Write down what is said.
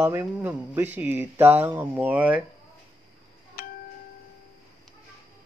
May bisita nga more.